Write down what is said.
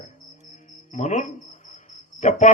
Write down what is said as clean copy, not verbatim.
म्हणून त्या.